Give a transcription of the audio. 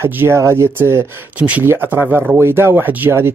الجهة غادي تمشي ليا à travers الرويضه، واحد الجهة غادي.